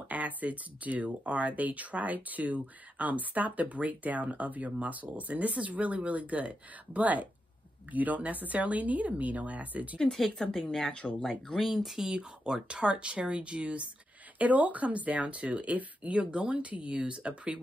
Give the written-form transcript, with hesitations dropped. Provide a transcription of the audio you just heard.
Acids do are they try to stop the breakdown of your muscles. And this is really, really good. But you don't necessarily need amino acids. You can take something natural like green tea or tart cherry juice. It all comes down to if you're going to use a pre